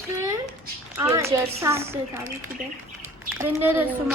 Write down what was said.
Ama Geçersiz. sahte tabii ki de. Bende de su.